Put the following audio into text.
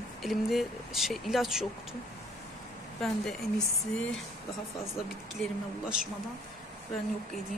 Elimde ilaç yoktu. Ben de en iyisi daha fazla bitkilerime ulaşmadan ben yok edeyim.